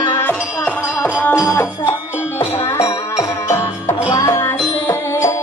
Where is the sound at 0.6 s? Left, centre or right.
Left.